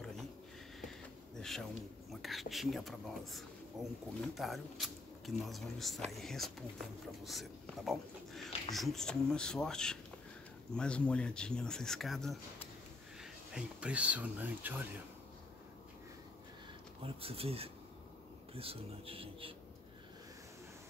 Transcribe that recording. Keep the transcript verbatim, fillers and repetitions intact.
Aí, deixar um, uma cartinha para nós ou um comentário que nós vamos estar aí respondendo para você, tá bom? Juntos somos mais fortes. Mais uma olhadinha nessa escada. É impressionante, olha. Olha pra você ver. Impressionante, gente.